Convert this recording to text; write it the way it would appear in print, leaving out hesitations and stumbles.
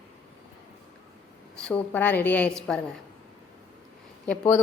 சூப்பராக ரெடி ஆயிடுச்சு பாருங்கள். எப்போதும்.